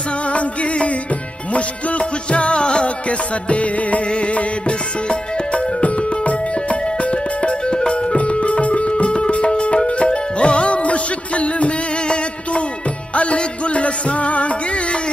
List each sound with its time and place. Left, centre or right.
1.5 s music: left
5.5 s music: left